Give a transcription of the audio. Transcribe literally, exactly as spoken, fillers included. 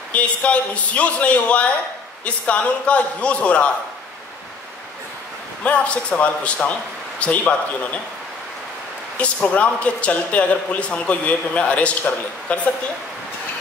कि इसका मिसयूज नहीं हुआ है, इस कानून का यूज हो रहा है। मैं आपसे एक सवाल पूछता हूं, सही बात की उन्होंने, इस प्रोग्राम के चलते अगर पुलिस हमको यूएपीए में अरेस्ट कर ले, कर सकती है?